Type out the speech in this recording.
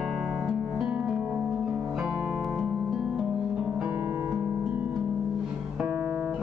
(no speech)